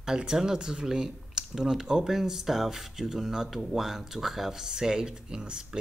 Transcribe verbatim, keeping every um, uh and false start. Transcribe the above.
Alternatively, do not open stuff you do not want to have saved in split.